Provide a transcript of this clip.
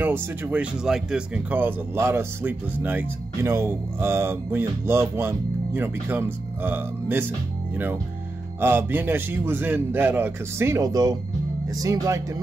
Situations like this can cause a lot of sleepless nights, when your loved one, becomes missing. Being that she was in that casino, though, it seems like to